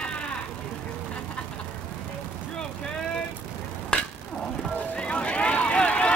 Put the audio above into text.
You're okay.